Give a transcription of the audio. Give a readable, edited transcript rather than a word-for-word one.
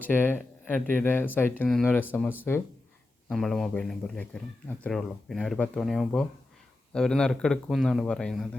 HATയുടെ സൈറ്റിൽ നിന്നൊരു SMS നമ്മുടെ മൊബൈൽ നമ്പറിലേക്ക് വരും. അത്രയേ ഉള്ളൂ. പിന്നെ ഒരു 10 മണിയാകുമ്പോൾ അവർ നറുക്കെടുക്കുമെന്നാണ് പറയുന്നത്.